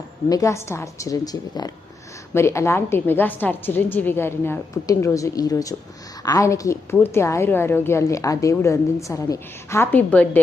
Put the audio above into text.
Megastar Chiranjeevi గారు. మరి అలాంటి మెగాస్టార్ చిరంజీవి గారి పుట్టినరోజు ఈరోజు. ఆయనకి పూర్తి ఆయుర ఆరోగ్యాల్ని ఆ దేవుడు అందించాలని హ్యాపీ బర్త్డే.